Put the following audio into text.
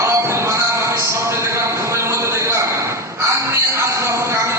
Feel Manam, আমি স্বপ্নে দেখলাম, ঘুমের মধ্যে দেখলাম, আন্নি আযবাহুকা, আমি।